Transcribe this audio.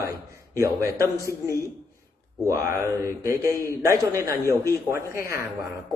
Hiểu về tâm sinh lý của cái đấy. Cho nên là nhiều khi có những khách hàng bảo là.